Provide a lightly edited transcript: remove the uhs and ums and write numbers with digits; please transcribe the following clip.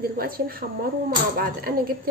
دلوقتي نحمره مع بعض. أنا جبت.